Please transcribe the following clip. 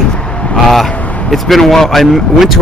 It's been a while. I went to